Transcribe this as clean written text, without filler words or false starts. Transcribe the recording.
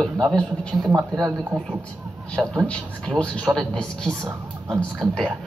Nu avem suficiente materiale de construcție. Și atunci scriu o scrisoare deschisă în Scânteia.